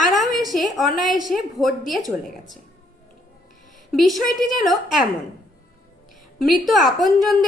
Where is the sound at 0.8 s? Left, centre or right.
Left.